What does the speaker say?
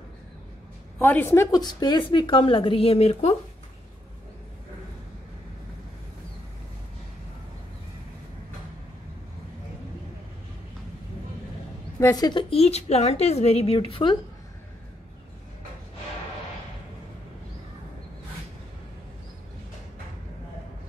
और इसमें कुछ स्पेस भी कम लग रही है मेरे को। वैसे तो each plant is very beautiful.